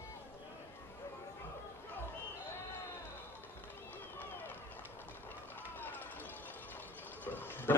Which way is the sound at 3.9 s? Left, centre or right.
Left.